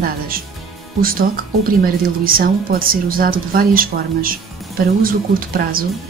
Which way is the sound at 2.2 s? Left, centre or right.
Centre.